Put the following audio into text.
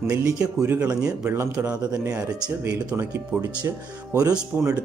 നെല്ലിക്ക കുരു കളഞ്ഞ് വെള്ളം തൊടാതെ തന്നെ അരച്ച് വെയിലത്തുണക്കി പൊടിച്ച് ഓരോ സ്പൂൺ എടുത്ത്.